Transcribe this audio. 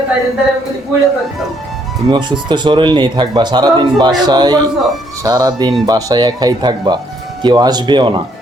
তাইলে তাহলে আমি খালি পড়ে থাকতাম। তুমি অসুস্থ শরীর নিয়েই থাকবা সারাদিন সবসময় এরকম বাসায়, করছো। সারাদিন বাসায় একাই থাকবা, কেউ আসবেও না।